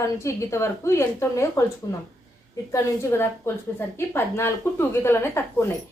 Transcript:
నుంచి ఈ గీత వరకు ఎంత ఉన్నాయో కొలుచుకుందాం. ఇక్కడ నుంచి ఇక్కడ దాకా కొలుచుకునేసరికి 14కు 2 గీతలు అనేవి తక్కువ ఉన్నాయి.